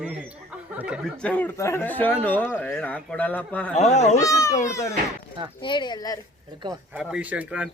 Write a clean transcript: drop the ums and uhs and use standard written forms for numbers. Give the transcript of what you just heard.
ಬಿಚ್ಚ ಬಿಡ್ತಾನೆ. ನಾನ್ ಕೊಡಲ್ಲಪ್ಪ. ಬಿಡ್ತಾನೆ. ಹೇಳಿ ಎಲ್ಲರೂ. ಹ್ಯಾಪಿ ಸಂಕ್ರಾಂತಿ.